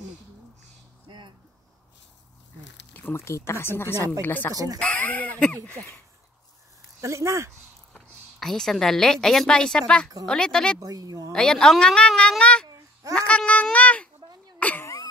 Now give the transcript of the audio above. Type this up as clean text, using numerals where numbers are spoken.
Hindi ko makita kasi nakasunglass ako. Dali na. Ay, sandali. Ayan pa, isa pa. Ulit, ulit. Ayan. Oh, nga nga, nga nga. Nakanganga.